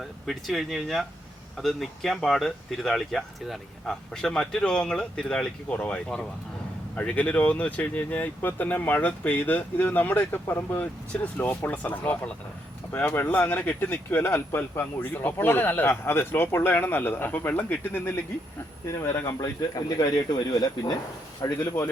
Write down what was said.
പിടിച്ചു കഴിഞ്ഞു കഴിഞ്ഞാൽ അത് നിൽക്കാൻ പാട് തിരുതാളിക്ക. തിരുതാളിക്ക. പക്ഷെ മറ്റു രോഗങ്ങൾ തിരുതാളിക്ക് കുറവായിരിക്കും. കുറവാ. അഴുകൽ രോഗം എന്ന് വെച്ച് കഴിഞ്ഞ് കഴിഞ്ഞാൽ ഇപ്പൊ തന്നെ മഴ പെയ്ത് ഇത് നമ്മുടെയൊക്കെ പറമ്പ് ഇച്ചിരി സ്ലോപ്പുള്ള സ്ഥലമാണ്. സ്ലോപ്പുള്ള സ്ഥലം. അപ്പൊ ആ വെള്ളം അങ്ങനെ കെട്ടി നിൽക്കുവല്ല, അല്പം അല്പം അങ്ങ് ഒഴുകി പൊക്കോളും. സ്ലോപ്പുള്ളതല്ലേ നല്ലത്. അതെ, സ്ലോപ്പ് ഉള്ളതാണ് നല്ലത്. അപ്പൊ വെള്ളം കെട്ടി നിന്നില്ലെങ്കിൽ ഇതിന് വേറെ കംപ്ലൈന്റ് വലിയ കാര്യമായിട്ട് വരുമല്ല. പിന്നെ അഴുകൽ പോലെ.